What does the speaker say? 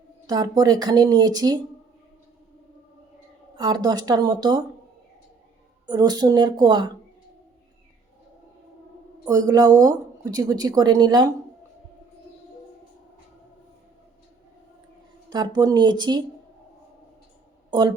তারপর এখানে নিয়েছি 8-10টার মতো রসুনের কোয়া, ওইগুলোও কুচি কুচি করে নিলাম। তারপর নিয়েছি অল্প।